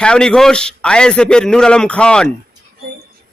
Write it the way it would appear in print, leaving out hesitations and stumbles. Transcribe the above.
Sayani Ghosh, ISF এর নূর আলম খান।